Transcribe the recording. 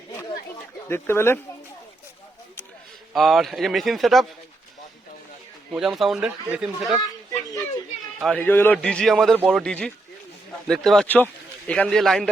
দেখতে পেলে। আর এই যে machine set up, Mojam সাউন্ডের machine set up. আর এই যে হলো ডিজি, আমাদের বড় ডিজি দেখতে পাচ্ছ। এখান দিয়ে লাইনটা।